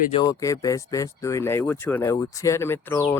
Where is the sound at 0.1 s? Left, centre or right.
Centre.